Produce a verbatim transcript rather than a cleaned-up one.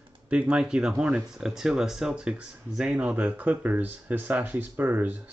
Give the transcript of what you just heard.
Big Mikey the Hornets, Attila Celtics, Zano the Clippers, Hisashi Spurs,